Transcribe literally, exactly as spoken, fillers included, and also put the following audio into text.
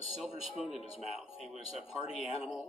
Silver spoon in his mouth. He was a party animal.